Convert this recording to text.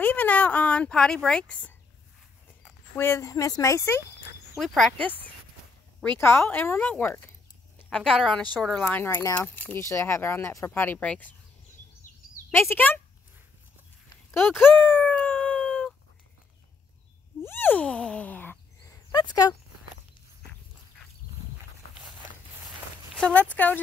Even out on potty breaks with Miss Mayci, we practice recall and remote work. I've got her on a shorter line right now. Usually I have her on that for potty breaks. Mayci, come. Good girl. Yeah. Let's go. So let's go.